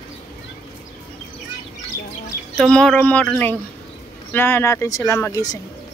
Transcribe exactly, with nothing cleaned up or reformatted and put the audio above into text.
Tomorrow morning, kailangan natin sila magising.